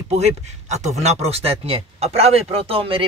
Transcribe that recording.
Pohyb, a to v naprosté tmě. A právě proto mi